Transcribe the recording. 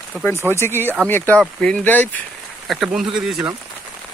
তো ফ্রেন্ডস, হয়েছে কি, আমি একটা পেন ড্রাইভ একটা বন্ধুকে দিয়েছিলাম।